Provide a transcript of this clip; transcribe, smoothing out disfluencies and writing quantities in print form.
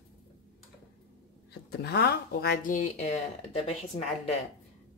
خدمها وغادي دابا حيت مع.